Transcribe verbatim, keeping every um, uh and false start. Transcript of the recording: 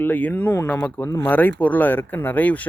இன்னும் நமக்கு வந்து மறைப்பொருளாக இருக்க நிறைய விஷயம்.